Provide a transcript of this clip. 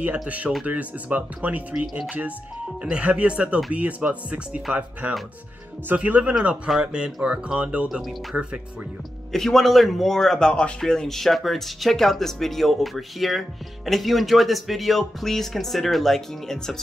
At the shoulders is about 23 inches, and the heaviest that they'll be is about 65 pounds. So if you live in an apartment or a condo, they'll be perfect for you. If you want to learn more about Australian Shepherds, check out this video over here. And if you enjoyed this video, please consider liking and subscribing.